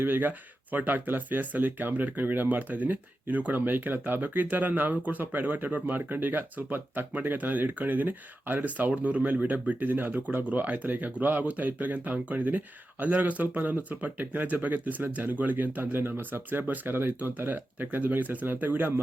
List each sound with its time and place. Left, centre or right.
0.0 s speech: right